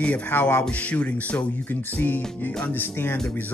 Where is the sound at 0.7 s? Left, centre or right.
Left.